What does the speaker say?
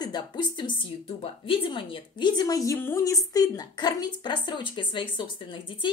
Допустим, с Ютуба. Видимо, нет. Видимо, ему не стыдно кормить просрочкой своих собственных детей.